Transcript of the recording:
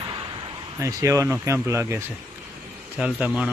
અહીં સેવાનો કેમ્પ લાગે છે, ચાલતા માણસ.